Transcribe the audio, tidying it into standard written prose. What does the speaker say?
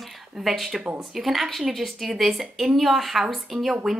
Vegetables. You can actually just do this in your house, in your window.